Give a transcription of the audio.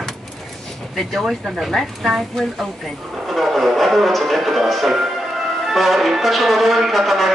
The doors on the left side will open. 奥の方までお詰めください。なお、一箇所のドアに固まり。